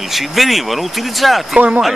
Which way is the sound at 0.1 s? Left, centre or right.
Centre.